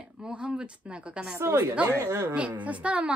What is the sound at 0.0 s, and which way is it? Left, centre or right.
A woman's voice, centre.